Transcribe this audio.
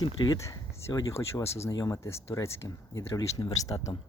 Всім привіт! Сьогодні хочу вас ознайомити з турецьким гідравлічним верстатом.